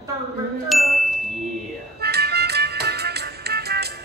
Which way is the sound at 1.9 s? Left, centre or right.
Right.